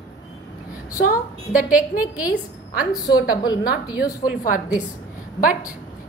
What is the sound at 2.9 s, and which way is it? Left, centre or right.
A woman's voice, centre.